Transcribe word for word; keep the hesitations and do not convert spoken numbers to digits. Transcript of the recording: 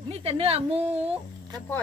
มีแต่เนื้อหมู ถ้าพ่อ